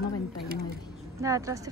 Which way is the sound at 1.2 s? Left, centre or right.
Centre.